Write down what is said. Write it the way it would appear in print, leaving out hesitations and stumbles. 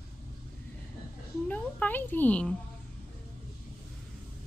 No biting.